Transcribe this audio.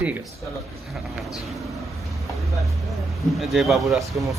ঠিক আছে। আচ্ছা। যে বাবুর আজকে।